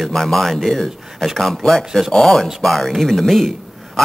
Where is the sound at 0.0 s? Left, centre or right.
Centre.